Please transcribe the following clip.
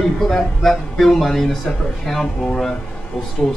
You put that bill money in a separate account or store.